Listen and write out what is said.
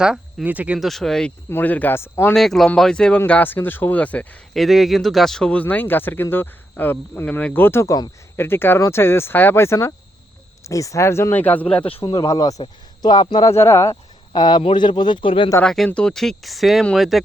নিচে কিন্তু এই মরিচের গাছ অনেক লম্বা হয়েছে এবং গাছ কিন্তু সবুজ আছে। এদিকে কিন্তু গাছ সবুজ নাই, গাছের কিন্তু মানে গ্রোথও কম। এর একটি কারণ হচ্ছে যে ছায়া পাইছে না, এই ছায়ার জন্য এই গাছগুলো এত সুন্দর ভালো আছে। তো আপনারা যারা মরিচের প্রজেক্ট করবেন তারা কিন্তু ঠিক সেম ওয়েতে।